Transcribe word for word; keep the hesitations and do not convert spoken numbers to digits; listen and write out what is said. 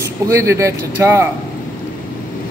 Split it at the top.